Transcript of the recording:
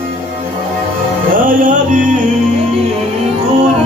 Ayadi.